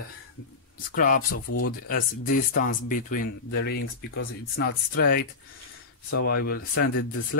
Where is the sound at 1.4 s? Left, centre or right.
Left.